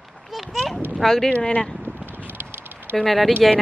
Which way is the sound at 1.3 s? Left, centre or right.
Left.